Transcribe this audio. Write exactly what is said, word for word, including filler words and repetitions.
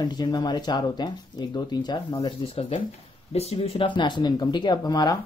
Contingent में हमारे चार होते हैं, एक दो तीन चार। Now let's discuss them. Distribution of national income, ठीक है। अब हमारा।